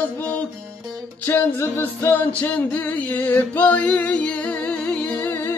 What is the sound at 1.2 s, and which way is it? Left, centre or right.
Music, left.